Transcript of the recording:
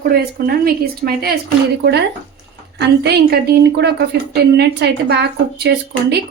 కూడా వేసుకున్నాను, మీకు ఇష్టమైతే వేసుకోండి. ఇది కూడా అంతే. ఇంకా దీన్ని కూడా ఒక 15 మినిట్స్ అయితే బాగా కుక్ చేసుకోండి.